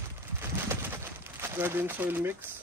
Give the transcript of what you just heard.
Garden soil mix.